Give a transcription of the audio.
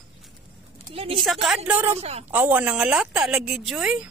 Isa ka adlaw ra. Awa nangalata lagi, Joy.